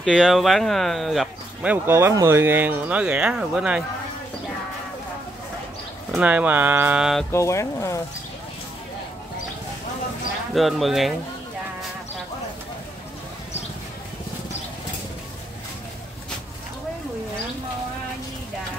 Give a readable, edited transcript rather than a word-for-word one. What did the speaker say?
Kia bán gặp mấy một cô bán 10.000 nói rẻ bữa nay. Bữa nay mà cô bán lên 10.000.